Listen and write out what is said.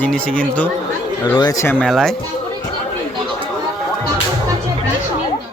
জিনিসই কিন্তু রয়েছে মেলায়।